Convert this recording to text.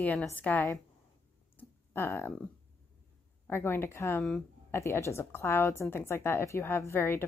In a sky are going to come at the edges of clouds and things like that if you have very